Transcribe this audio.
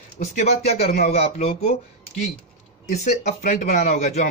उसके बाद क्या करना होगा आप लोगों को कि इसे अब फ्रंट बनाना होगा। जो।